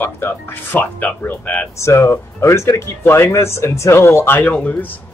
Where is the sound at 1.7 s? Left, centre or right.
Left; by 4.9 s centre.